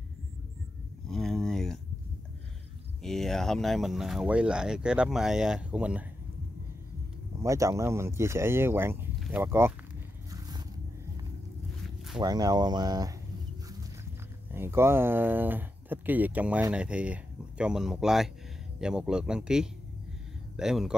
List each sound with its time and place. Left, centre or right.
1.0 s a sound: centre
3.0 s speech: centre
7.4 s speech: centre
12.2 s speech: centre
14.5 s speech: centre